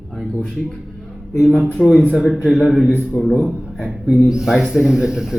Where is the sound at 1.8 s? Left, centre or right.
Centre.